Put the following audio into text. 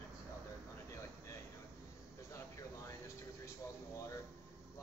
Out there on a day like today, you know, there's not a pure line. There's two or three swells in the water.